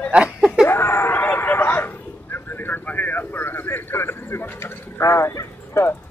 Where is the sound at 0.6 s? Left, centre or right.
Left.